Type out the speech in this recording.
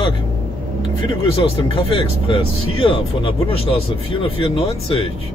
Viele Grüße aus dem Kaffee-Express, hier von der Bundesstraße 494.